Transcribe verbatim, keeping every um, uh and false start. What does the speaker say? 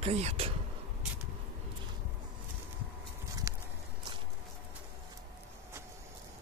Нет.